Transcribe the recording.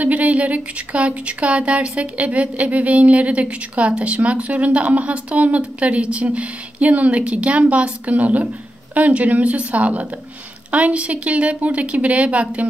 Bireylere küçük a küçük a dersek evet ebeveynleri de küçük a taşımak zorunda ama hasta olmadıkları için yanındaki gen baskın olur. Öncülümüzü sağladı. Aynı şekilde buradaki bireye baktığımızda